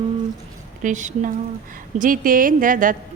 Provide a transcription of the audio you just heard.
Krishna Jitendra.